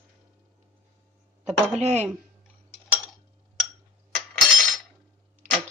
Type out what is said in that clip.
Добавляем, как